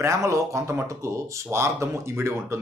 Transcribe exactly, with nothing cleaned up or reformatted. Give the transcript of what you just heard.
ప్రేమలో కొంత మటుకు స్వార్థము ఇమిడి ఉంటుంది.